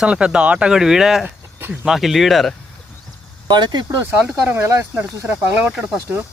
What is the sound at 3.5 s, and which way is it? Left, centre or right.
Speech, centre.